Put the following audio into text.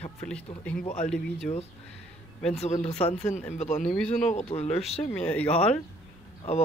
Ich habe vielleicht noch irgendwo alte Videos. Wenn sie noch interessant sind, entweder nehme ich sie noch oder lösche sie, mir egal. Aber.